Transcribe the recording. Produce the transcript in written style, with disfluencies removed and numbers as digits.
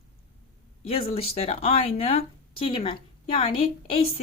Yazılışları aynı kelime. Yani eş.